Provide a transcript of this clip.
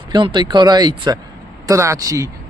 W piątej kolejce traci.